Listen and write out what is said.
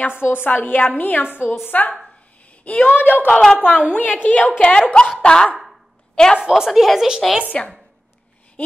Força ali é a minha força. E onde eu coloco a unha é que eu quero cortar. É a força de resistência.